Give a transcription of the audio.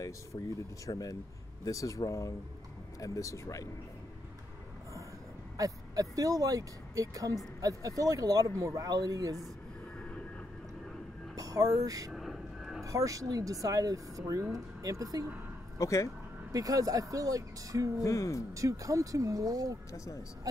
For you to determine this is wrong and this is right? I feel like it comes. I feel like a lot of morality is partially decided through empathy. Okay. Because I feel like to come to moral. That's nice.